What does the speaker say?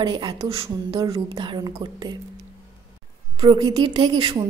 এত সুন্দর রূপ ধারণ করতে। প্রকৃতির থেকে।